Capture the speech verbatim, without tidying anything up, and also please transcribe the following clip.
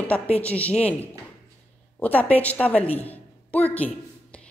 O tapete higiênico. O tapete estava ali. Por quê?